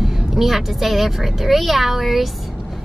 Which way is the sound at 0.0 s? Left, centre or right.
Centre.